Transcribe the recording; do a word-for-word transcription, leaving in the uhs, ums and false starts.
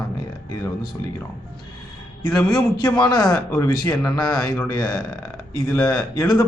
நாங்கள் இதில் வந்து சொல்லிக்கிறோம். இதில் மிக முக்கியமான ஒரு விஷயம் என்னென்னா, இதனுடைய இதில் எழுத.